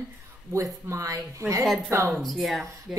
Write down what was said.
with my headphones. Yeah.